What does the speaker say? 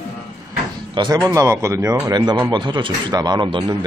자, 3번 남았거든요. 랜덤 한번 터져줍시다. 10,000원 넣는데.